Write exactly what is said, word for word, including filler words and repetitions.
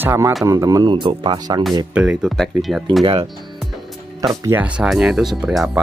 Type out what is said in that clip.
Sama teman-teman, untuk pasang hebel itu teknisnya tinggal terbiasanya itu seperti apa.